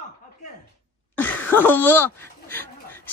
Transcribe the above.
我不动。